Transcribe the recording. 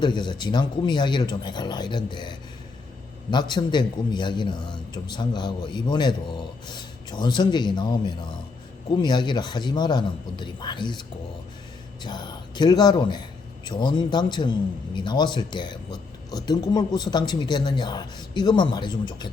들께서 지난 꿈 이야기를 좀 해달라 이런데 낙첨된 꿈 이야기는 좀 삼가하고 이번에도 좋은 성적이 나오면은 꿈 이야기를 하지 말라는 분들이 많이 있고, 자, 결과론에 좋은 당첨이 나왔을 때 뭐 어떤 꿈을 꾸서 당첨이 됐느냐 이것만 말해주면 좋겠다.